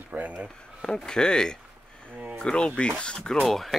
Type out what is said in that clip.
Brand new. Okay. Good old beast. Good old.